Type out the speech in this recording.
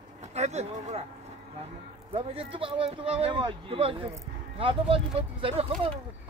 Hadi. Lama git tu baba, tu baba. Tu baba. Hadi baba, زمین خب.